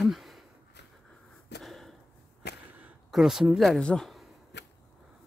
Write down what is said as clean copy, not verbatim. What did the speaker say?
그렇습니다. 그래서.